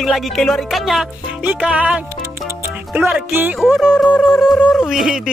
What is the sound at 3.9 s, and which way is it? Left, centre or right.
Music, centre.